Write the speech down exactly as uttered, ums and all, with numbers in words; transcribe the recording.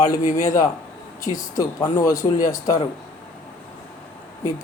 వాళ్ళు మీ మీద చిస్తు పన్ను వసూలు చేస్తారు. మీ.